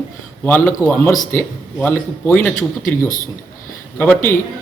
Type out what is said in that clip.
వాళ్లకు అమర్స్తే వాళ్ళకు పోయిన చూపు తిరిగి వస్తుంది. కాబట్టి.